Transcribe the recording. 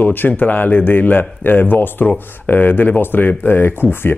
Centrale delle vostre cuffie.